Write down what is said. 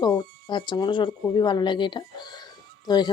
ও বাচ্চা মানুষ, ওর খুবই ভালো লাগে এটা। তো এখানে।